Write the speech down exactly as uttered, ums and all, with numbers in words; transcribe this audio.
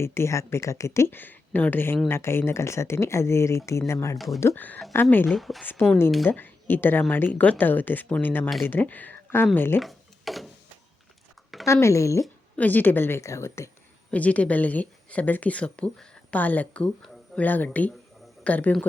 ರೀತಿ ಹಾಕಬೇಕಾಕೈತಿ. ನೋಡಿರಿ ಹೆಂಗೆ ನಾ ಕೈಯಿಂದ ಕಲ್ಸತ್ತೀನಿ, ಅದೇ ರೀತಿಯಿಂದ ಮಾಡ್ಬೋದು. ಆಮೇಲೆ ಸ್ಪೂನಿಂದ ಈ ಥರ ಮಾಡಿ ಗೊತ್ತಾಗುತ್ತೆ ಸ್ಪೂನಿಂದ ಮಾಡಿದರೆ. ಆಮೇಲೆ ಆಮೇಲೆ ಇಲ್ಲಿ ವೆಜಿಟೇಬಲ್ ಬೇಕಾಗುತ್ತೆ. ವೆಜಿಟೇಬಲ್ಗೆ ಸಬ್ಬಸಿಗೆ ಸೊಪ್ಪು, ಪಾಲಕ್ಕು, ಉಳ್ಳಾಗಡ್ಡಿ, ಕರ್ಬೇವಿನ.